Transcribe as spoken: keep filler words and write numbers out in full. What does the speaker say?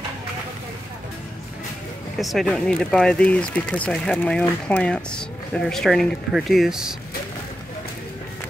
Guess I don't need to buy these because I have my own plants that are starting to produce.